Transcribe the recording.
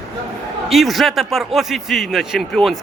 І вже тепер офіційна чемпіонська.